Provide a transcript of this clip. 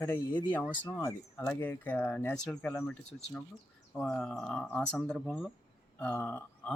ఏది అవసరం అది. అలాగే న్యాచురల్ కెలామిటీస్ వచ్చినప్పుడు ఆ సందర్భంలో.